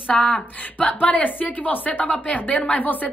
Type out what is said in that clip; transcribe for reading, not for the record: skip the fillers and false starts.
Parecia que você estava perdendo, mas você